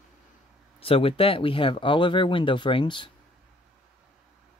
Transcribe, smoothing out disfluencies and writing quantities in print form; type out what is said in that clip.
So with that, we have all of our window frames.